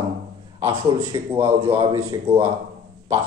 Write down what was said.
আসল সেকোয়া ও জবাবে সেকোয়া।